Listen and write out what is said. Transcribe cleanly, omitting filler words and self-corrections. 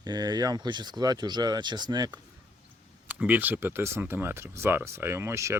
Я вам хочу сказати, вже часник більше 5 см зараз, а йому ще.